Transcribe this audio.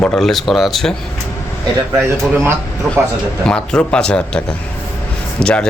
Borderless করা আছে। এটা প্রাইসে পড়বে মাত্র 5000 টাকা। মাত্র 5000 টাকা। যার।